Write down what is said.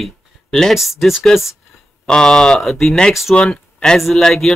Let's discuss the next one as like,